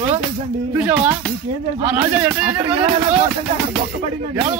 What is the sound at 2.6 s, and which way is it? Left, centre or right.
Speech, right.